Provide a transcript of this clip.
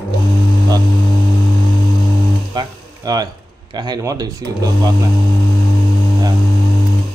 Bật, tắt. Rồi, cả hai remote đều sử dụng được, bật nè.